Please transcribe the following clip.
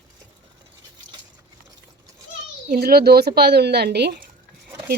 ఇందులో దోసపాదు ఉందండి.